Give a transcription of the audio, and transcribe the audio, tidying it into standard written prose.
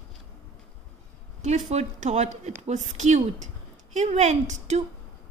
Clifford thought it was cute. He went to